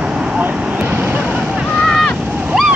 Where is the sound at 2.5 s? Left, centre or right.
Centre.